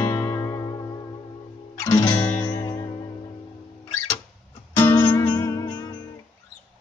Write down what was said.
(no speech)